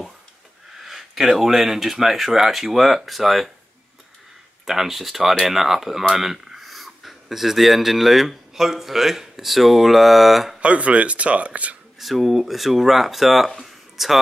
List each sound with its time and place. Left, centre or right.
0.7 s speech: centre
4.6 s speech: centre
10.6 s speech: right
12.0 s speech: centre